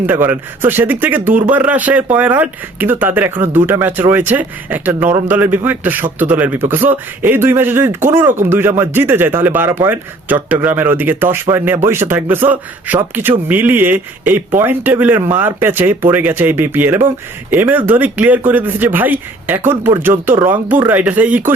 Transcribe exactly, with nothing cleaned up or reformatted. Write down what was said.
চিন্তা করেন। তো সেদিক থেকে দুর্বার রাজশাহীর পয়েন্ট আট, কিন্তু তাদের এখনো দুটা ম্যাচ রয়েছে, একটা নরম দলের বিপক্ষে, একটা শক্ত দলের বিপক্ষে। সো এই দুই ম্যাচে যদি কোনো রকম দুইটা ম্যাচ জিতে যায়, তাহলে বারো পয়েন্ট, চট্টগ্রামের ওদিকে দশ পয়েন্ট নিয়ে বসে থাকবে। সো সবকিছু মিলিয়ে এই পয়েন্ট টেবিলের মার প্যাচে পড়ে গেছে এই বিপিএল। এবং M S Dhoni clear করে দিয়েছে যে ভাই, এখন পর্যন্ত রংপুর রাইডার্স এই ইকো।